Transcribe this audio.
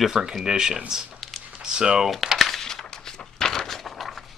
Different conditions. So.